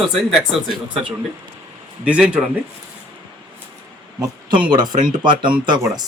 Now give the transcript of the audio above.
Size, ఇది XL size. ఒకసారి చూడండి, డిజైన్ చూడండి. మొత్తం కూడా ఫ్రంట్ పార్ట్ అంతా కూడా.